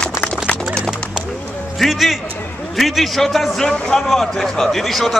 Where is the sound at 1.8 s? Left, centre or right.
Centre.